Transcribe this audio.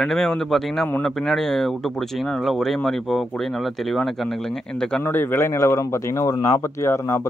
ரெண்டுமே வந்து பார்த்திங்கன்னா முன்ன பின்னாடி விட்டு பிடிச்சிங்கன்னா நல்லா ஒரே மாதிரி போகக்கூடிய நல்ல தெளிவான கன்றுகளுங்க. இந்த கண்ணுடைய விலை நிலவரம் பார்த்திங்கன்னா ஒரு 46 40.